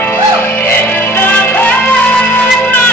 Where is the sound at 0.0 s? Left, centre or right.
Left.